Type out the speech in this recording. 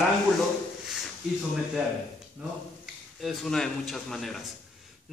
Ángulo y someterme, ¿no? Es una de muchas maneras.